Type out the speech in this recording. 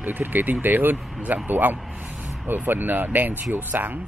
Được thiết kế tinh tế hơn, dạng tổ ong. Ở phần đèn chiếu sáng.